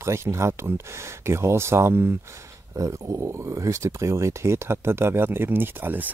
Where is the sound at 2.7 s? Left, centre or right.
Right.